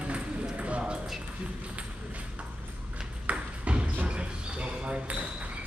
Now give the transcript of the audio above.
Don't like that.